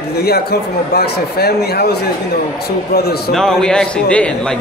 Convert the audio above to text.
Do y'all come from a boxing family? How is it, you know, two brothers? So No, we actually didn't. Like,